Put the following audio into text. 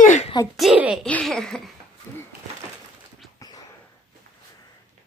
I did it!